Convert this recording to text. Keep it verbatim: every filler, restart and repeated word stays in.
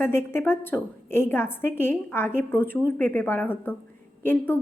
দেখতে পাচ্ছ, এই গাছ থেকে আগে প্রচুর পেঁপে পাড়া হতো, কিন্তু।